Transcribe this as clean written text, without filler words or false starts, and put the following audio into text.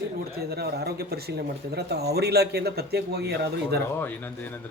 ನೋಡ್ತಾ ಇದ್ದಾರೆ, ಅವ್ರ ಆರೋಗ್ಯ ಪರಿಶೀಲನೆ ಮಾಡ್ತಿದ್ದಾರೆ ಅಥವಾ ಅವ್ರ ಇಲಾಖೆಯಿಂದ ಪ್ರತ್ಯೇಕವಾಗಿ ಯಾರಾದರೂ ಇದ್ದಾರೆ? ಇನ್ನೊಂದು ಏನಂದ್ರೆ.